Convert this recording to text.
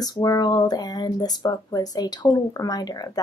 World, and this book was a total reminder of that.